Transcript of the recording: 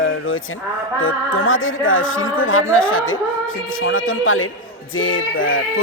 রয়েছেন। তো তোমাদের শিল্প ভাবনার সাথে শিল্পী সনাতন পালের যে